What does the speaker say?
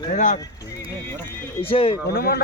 ইসে।